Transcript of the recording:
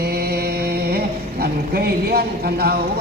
คันเคยเรียนกันเอา